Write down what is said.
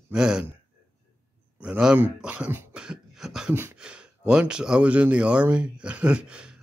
Man, and I'm once I was in the Army.